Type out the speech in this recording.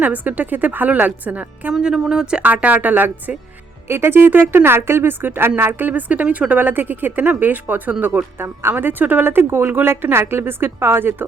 না বিস্কুটটা খেতে ভালো লাগছে না, কেমন যেন মনে হচ্ছে আটা আটা লাগছে। এটা যেহেতু একটা নারকেল বিস্কুট, আর নারকেল বিস্কুট আমি ছোটোবেলা থেকে খেতে না বেশ পছন্দ করতাম। আমাদের ছোটোবেলাতে গোল গোল একটা নারকেল বিস্কুট পাওয়া যেত।